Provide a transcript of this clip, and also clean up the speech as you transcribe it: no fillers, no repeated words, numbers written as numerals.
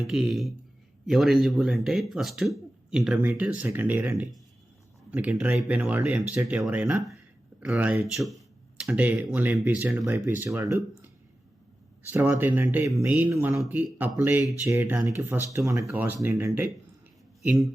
ఎవరు ఎలిజిబుల్ అంటే first intermediate second year అండి. మనకి ఇంటర్ అయిపోయిన వాళ్ళు ఎంసెట్ ఎవరైనా రాయొచ్చు. అంటే only MPC and BiPC వాళ్ళు. తర్వాత ఏంటంటే మెయిన్ మనకి అప్లై చేయడానికి ఫస్ట్ మనకు కావాల్సింది ఏంటంటే.